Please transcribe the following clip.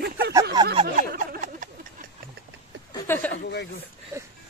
Ako kay.